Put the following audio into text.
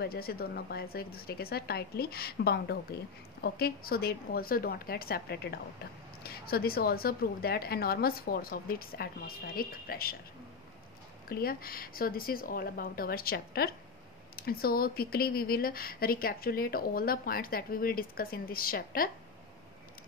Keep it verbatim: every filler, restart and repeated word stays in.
वजह से दोनों वायर्स एक दूसरे के साथ tightly bound हो गई। Okay, so they also don't get separated out. So this also prove that enormous force of this atmospheric pressure. Clear? So this is all about our chapter. So quickly we will recapitulate all the points that we will discuss in this chapter.